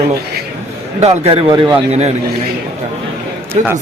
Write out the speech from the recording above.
എന്നിട്ട് ആൾക്കാർ പറയും അങ്ങനെയാണ് ഇങ്ങനെയാണ്.